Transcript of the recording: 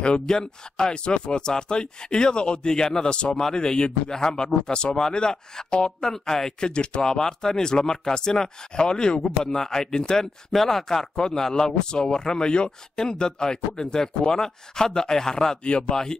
Xooggan ay soo food saartay, iyada oo deegaanada Soomaalida iyo guud ahaanba dhulka Soomaalida oo dhan ay ka jirto abaartan, islamarkaasina xoolihii ugu badnaa ay dhinteen, meelaha qaarkoodna lagu soo warramayo in dad ay ku dhinteen, kuwana hadda ay haraad iyo baahi.